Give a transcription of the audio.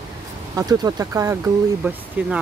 А тут вот такая глыба стена.